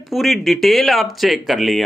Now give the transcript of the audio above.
पूरी डिटेल आप चेक कर लें।